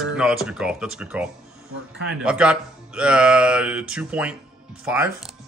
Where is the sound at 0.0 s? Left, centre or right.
Centre.